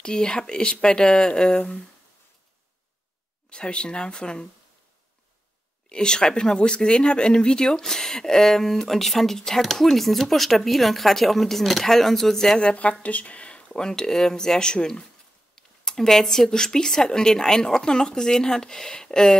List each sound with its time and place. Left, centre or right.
0.0 s speech: centre
3.4 s speech: centre
5.9 s speech: centre
12.5 s a woman's voice: left
13.7 s speech: centre